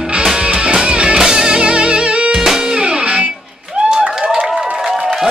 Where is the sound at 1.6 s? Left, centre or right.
Right.